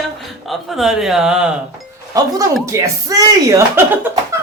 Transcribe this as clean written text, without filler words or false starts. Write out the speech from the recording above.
아픈 아리야. 아프다고 개쎄야.